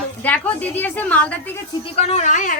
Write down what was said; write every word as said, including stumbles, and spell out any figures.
দেখো দিদি এসে মালদা থেকে স্মৃতিকণা রায় আর।